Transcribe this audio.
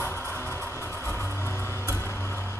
(no speech)